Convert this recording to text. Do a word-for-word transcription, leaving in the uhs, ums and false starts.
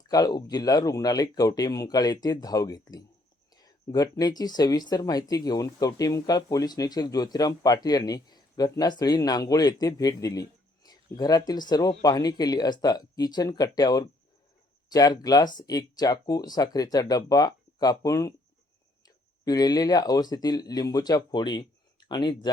तात्काळ उपजिल्हा रुग्णालय कवठेमहांकाळ येथे धाव घेतली. घटनेची सविस्तर माहिती घेऊन कवठेमहांकाळ पोलीस निरीक्षक ज्योतिराम पाटील यांनी घटनास्थळी नांगोळ येथे भेट दिली. घरातील सर्व पाहणी केली असता किचन कट्ट्यावर चार ग्लास, एक चाकू, साखरेचा डब्बा, कापून पिळलेल्या अवस्थेतील लिंबूच्या फोडी आणि.